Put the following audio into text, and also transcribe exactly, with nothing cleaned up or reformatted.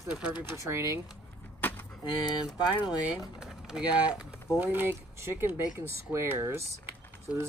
They're perfect for training. And finally, we got Bully Make Chicken Bacon Squares. So this